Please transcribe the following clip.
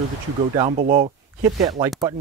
That you go down below, hit that like button.